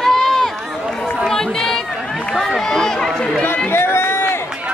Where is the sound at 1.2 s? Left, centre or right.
Centre.